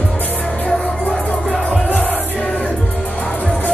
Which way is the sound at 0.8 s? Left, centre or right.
Left.